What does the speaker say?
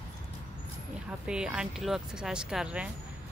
यहाँ पे आंटी लोग एक्सरसाइज कर रहे हैं।